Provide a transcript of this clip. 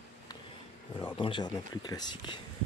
Alors dans le jardin plus classique,